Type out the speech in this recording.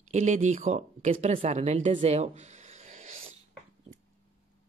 Y le dijo que expresaran el deseo.